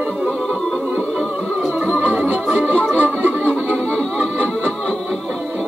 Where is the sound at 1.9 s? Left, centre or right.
Right.